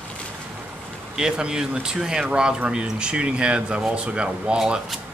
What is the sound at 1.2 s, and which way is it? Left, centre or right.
Speech, centre.